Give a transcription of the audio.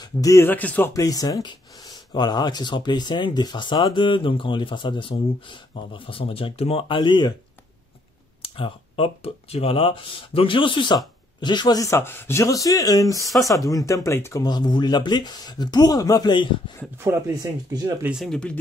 Des accessoires Play 5. Voilà, accessoires Play 5, des façades. Donc les façades, elles sont où? Bon, de toute façon, on va directement aller. Alors, hop, tu vas là. Donc j'ai reçu ça. J'ai choisi ça. J'ai reçu une façade ou une template, comme vous voulez l'appeler, pour ma Play. Pour la Play 5, parce que j'ai la Play 5 depuis le